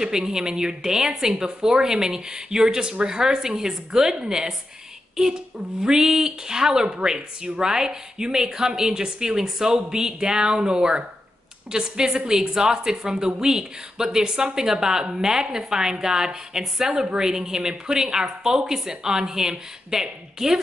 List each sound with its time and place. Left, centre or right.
0.0 s speech: centre